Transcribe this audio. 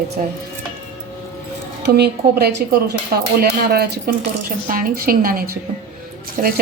आहे. तुम्ही खोबऱ्याची करू शकता, ओल्या नारळाची पण करू शकता आणि शेंगदाण्याची पण. तर याच्या